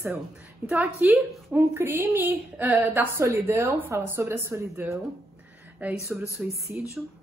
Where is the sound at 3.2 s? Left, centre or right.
Right.